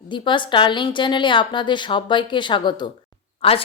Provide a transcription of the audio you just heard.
Dipa Sterling চ্যানেলে আপনাদের সবাইকে স্বাগত। আজ।